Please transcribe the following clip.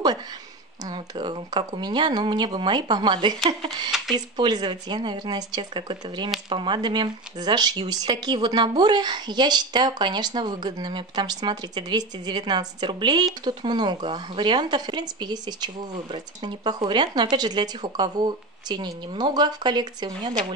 Вот, как у меня, но мне бы мои помады использовать. Я, наверное, сейчас какое-то время с помадами зашьюсь. Такие вот наборы я считаю, конечно, выгодными, потому что, смотрите, 219 рублей. Тут много вариантов. В принципе, есть из чего выбрать. Неплохой вариант, но, опять же, для тех, у кого теней немного в коллекции, у меня довольно.